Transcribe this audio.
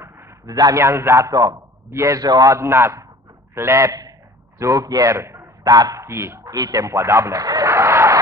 W zamian za to bierze od nas chleb, cukier, statki i tym podobne.